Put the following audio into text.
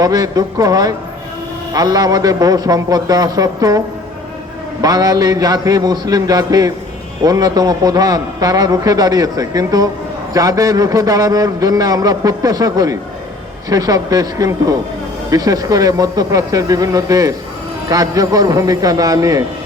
তবে দুঃখ হয়, আল্লাহ আমাদের বহু সম্পদ দেওয়া সত্ত্বেও বাঙালি জাতি, মুসলিম জাতির অন্যতম প্রধান, তারা রুখে দাঁড়িয়েছে। কিন্তু যাদের রুখে দাঁড়ানোর জন্য আমরা প্রত্যাশা করি, সেসব দেশ কিন্তু, বিশেষ করে মধ্যপ্রাচ্যের বিভিন্ন দেশ, কার্যকর ভূমিকা না নিয়ে।